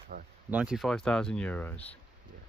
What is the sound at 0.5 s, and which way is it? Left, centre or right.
Speech, centre.